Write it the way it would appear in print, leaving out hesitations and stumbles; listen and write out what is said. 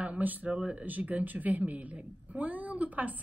Uma estrela gigante vermelha. Quando passar